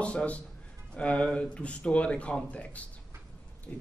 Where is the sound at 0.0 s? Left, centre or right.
Centre.